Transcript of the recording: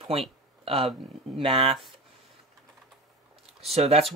point math. So that's